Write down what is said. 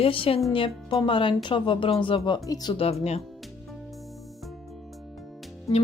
Jesiennie, pomarańczowo, brązowo i cudownie. Nie.